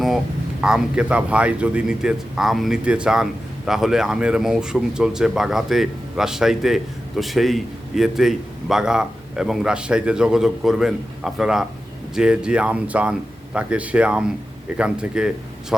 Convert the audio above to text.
আম ক্রেতা ভাই যদি আম নিতে চান তাহলে আমের মৌসুম চলছে বাঘাতে, রাজশাহীতে, তো সেই ইয়েতেই বাঘা এবং রাজশাহীতে যোগাযোগ করবেন। আপনারা যে যে আম চান তাকে সে আম এখান থেকে।